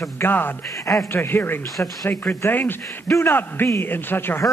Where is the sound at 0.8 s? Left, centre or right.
Left.